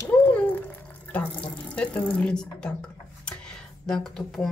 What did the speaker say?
Ну, так вот. Это выглядит так. Да, кто помнит.